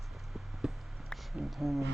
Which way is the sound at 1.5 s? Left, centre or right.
Centre.